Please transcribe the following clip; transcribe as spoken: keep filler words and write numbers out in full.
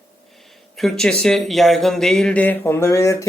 Türkçesi yaygın değildi. Onu da belirteyim.